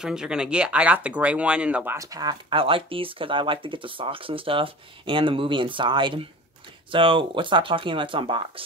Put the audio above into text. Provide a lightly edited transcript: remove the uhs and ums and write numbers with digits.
Ones you're gonna get. I got the gray one in the last pack. I like these because I like to get the socks and stuff and the movie inside. So let's stop talking and let's unbox.